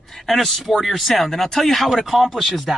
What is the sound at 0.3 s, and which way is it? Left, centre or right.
Speech, centre.